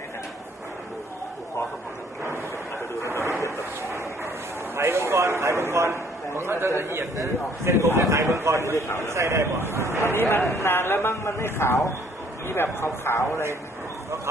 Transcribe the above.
ขอสมอง ไปดูนะครับ ไถเบิ่งก่อนไถเบิ่งก่อน เขาจะละเอียดนะ เส้นผมเนี่ยไถเบิ่งก่อนใส่ได้บ่ อันนี้มันนานแล้วมั้งมันไม่ขาว มีแบบขาวๆอะไร